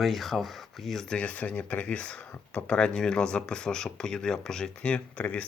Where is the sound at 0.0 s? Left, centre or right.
Centre.